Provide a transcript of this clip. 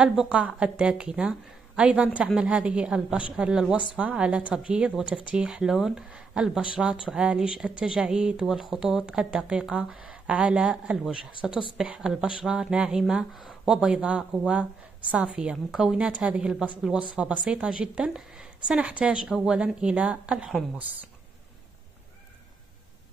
البقع الداكنة. أيضا تعمل هذه الوصفة على تبييض وتفتيح لون البشرة، تعالج التجاعيد والخطوط الدقيقة على الوجه، ستصبح البشرة ناعمة وبيضاء وصافية. مكونات هذه الوصفة بسيطة جدا. سنحتاج أولا إلى الحمص.